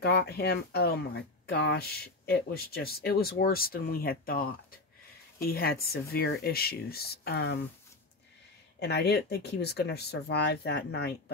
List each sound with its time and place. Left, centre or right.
0.0 s speech: left
8.7 s speech: left